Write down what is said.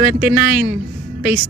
29, phase.